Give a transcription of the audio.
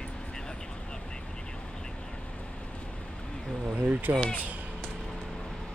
Oh, here he comes.